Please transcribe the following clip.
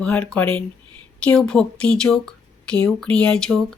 ব্যবহার করেন। কেউ ভক্তিযোগ, কেউ ক্রিয়াযোগ।